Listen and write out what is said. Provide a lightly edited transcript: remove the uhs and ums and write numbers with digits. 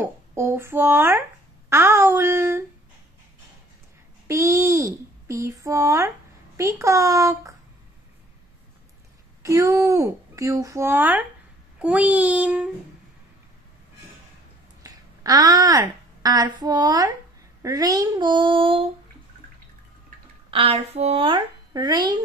O for owl. P, P for peacock. Q, Q for queen. R, R for rainbow. R for rainbow.